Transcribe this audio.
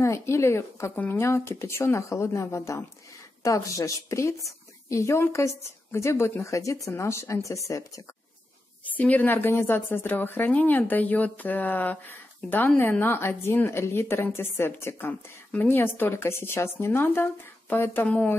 Или, как у меня, кипяченая холодная вода. Также шприц и емкость, где будет находиться наш антисептик. Всемирная организация здравоохранения дает данные на 1 литр антисептика. Мне столько сейчас не надо, поэтому